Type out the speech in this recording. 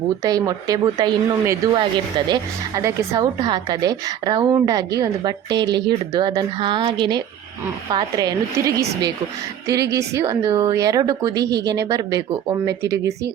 ಬೂತಾಯಿ, ಮೊಟ್ಟೆ ಬೂತಾಯಿ ಇನ್ನೂ ಮೆದುವಾಗಿರ್ತದೆ. ಅದಕ್ಕೆ ಸೌಟು ಹಾಕದೆ ರೌಂಡಾಗಿ ಒಂದು ಬಟ್ಟೆಯಲ್ಲಿ ಹಿಡಿದು ಅದನ್ನು ಹಾಗೆಯೇ ಪಾತ್ರೆಯನ್ನು ತಿರುಗಿಸಬೇಕು. ತಿರುಗಿಸಿ ಒಂದು ಎರಡು ಕುದಿ ಹೀಗೇ ಬರಬೇಕು. ಒಮ್ಮೆ ತಿರುಗಿಸಿ.